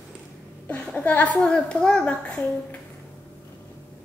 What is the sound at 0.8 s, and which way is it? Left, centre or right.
A woman's voice, centre.